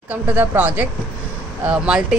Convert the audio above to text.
Welcome to the project multi.